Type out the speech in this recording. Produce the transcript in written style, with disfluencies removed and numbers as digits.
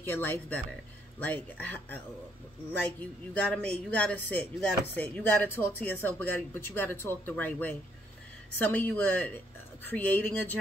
Your life better. Like you gotta sit, you gotta talk to yourself, but you gotta talk the right way. Some of you are creating a